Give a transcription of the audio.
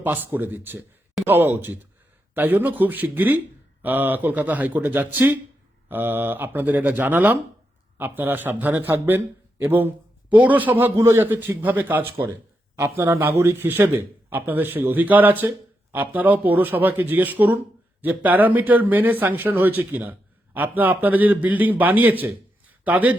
Pass করে দিচ্ছে। হওয়া উচিত। তাই জন্য খুব শিগগিরই কলকাতা হাইকোর্টে যাচ্ছি। আপনাদের এটা জানালাম, আপনারা সাবধানে থাকবেন এবং পৌরসভাগুলো যাতে ঠিকভাবে কাজ করে, আপনারা নাগরিক হিসেবে আপনাদের সেই অধিকার আছে। আপনারাও পৌরসভাকে জিজ্ঞেস করুন যে প্যারামিটার মেনে স্যাংশন হয়েছে কিনা। আপনারা যে বিল্ডিং বানিয়েছে তাদের।